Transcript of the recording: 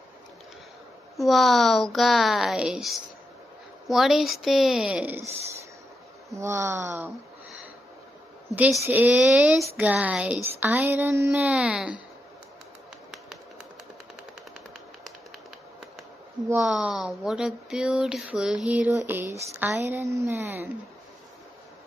Wow guys, what is this? Wow, this is guys Iron Man. Wow, what a beautiful hero is Iron Man.